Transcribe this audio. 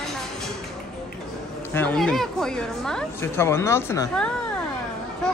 He, onu nereye koyuyorum ben? İşte tavanın altına. Ha.